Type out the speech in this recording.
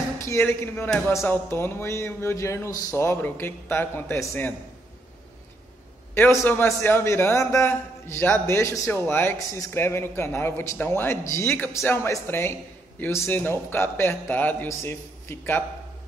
Do que ele aqui no meu negócio autônomo e o meu dinheiro não sobra. O que que tá acontecendo? Eu sou Maciel Miranda, já deixa o seu like, se inscreve aí no canal. Eu vou te dar uma dica para você arrumar esse trem e você não ficar apertado e você ficar